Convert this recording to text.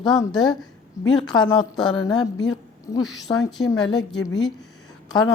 Da bir kanatlarına bir kuş sanki melek gibi.